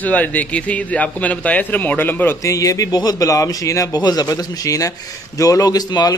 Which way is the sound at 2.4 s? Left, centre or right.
Left.